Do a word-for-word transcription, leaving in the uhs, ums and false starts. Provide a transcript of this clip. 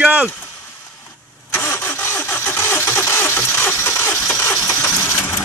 Goes.